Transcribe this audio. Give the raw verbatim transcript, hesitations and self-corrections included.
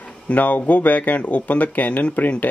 Now go back and open the Canon Print.